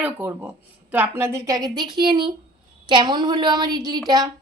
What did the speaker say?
করব। তো আপনাদেরকে আগে দেখিয়ে নিই কেমন হলো আমার ইডলিটা।